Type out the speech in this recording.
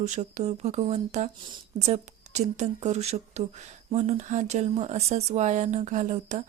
शकतो, भगवंता जप चिंतन करू शकतो. म्हणून हा जन्म असाच वाया न घालवता.